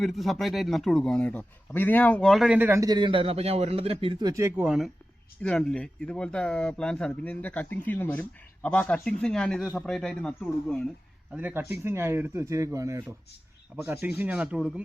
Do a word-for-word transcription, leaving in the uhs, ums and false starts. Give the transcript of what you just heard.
പിരുത്ത് separate ആയിട്ട് നട്ടു കൊടുക്കുവാണ് കേട്ടോ. അപ്പോൾ ഇത് ഞാൻ ഓൾറെഡി എന്റെ രണ്ട് ചെടി ഉണ്ടായിരുന്നു. അപ്പോൾ ഞാൻ ഒരെണ്ണത്തിനെ പിരുത്ത് വെച്ചേക്കുവാണ്. ഇത് കണ്ടില്ലേ, ഇതുപോലത്തെ പ്ലാന്റ്സ് ആണ്. പിന്നെ ഇതിന്റെ കട്ടിങ്സിൽ നിന്നും വരും. അപ്പോൾ ആ കട്ടിങ്സ് ഞാനിത് സെപ്പറേറ്റ് ആയിട്ട് നട്ടു കൊടുക്കുവാണ്. അതിന്റെ കട്ടിങ്സ് ഞാൻ എടുത്ത് വെച്ചേക്കുവാണ് കേട്ടോ. അപ്പോൾ കട്ടിങ്സ് ഞാൻ നട്ടു കൊടുക്കും.